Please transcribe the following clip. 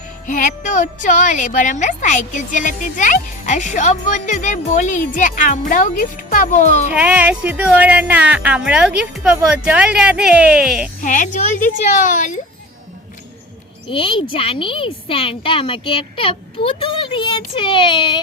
হ্যাঁ তো চল, এবার আমরা সাইকেল চালাতে যাই আর সব বন্ধুদের বলি যে আমরাও গিফট পাবো। হ্যাঁ, শুধু ওরা না, আমরাও গিফট পাবো। চল রাধে। হ্যাঁ, জলদি চল। এই জানিস, স্যান্টা আমাকে একটা পুতুল দিয়েছে।